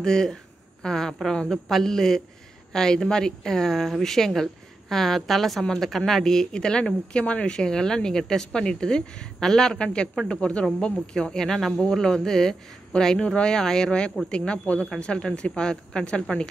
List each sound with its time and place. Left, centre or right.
0.0 s speech: centre